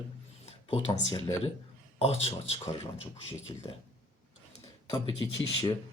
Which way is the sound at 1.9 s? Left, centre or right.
Left.